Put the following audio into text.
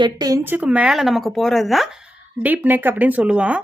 8 இன்ச்சுக்கு மேலே நமக்கு போகிறது தான் டீப் நெக் அப்படின்னு சொல்லுவோம்.